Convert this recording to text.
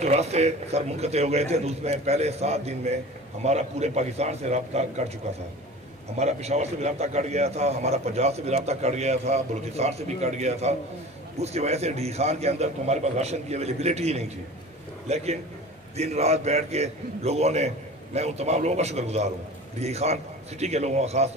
जो रास्ते सर मुनक़ते हो गए थे, तो उसमें पहले 7 दिन में हमारा पूरे पाकिस्तान से राब्ता कट चुका था। हमारा पेशावर से भी राब्ता कट गया था, हमारा पंजाब से भी राब्ता कट गया था, बलूचिस्तान से भी कट गया था। उसकी वजह से डी खान के अंदर तो हमारे पास राशन की अवेलेबिलिटी ही नहीं थी। लेकिन दिन रात बैठ के लोगों ने, मैं उन तमाम लोगों का शुक्रगुजार हूँ, डी खान सिटी के लोगों का ख़ास।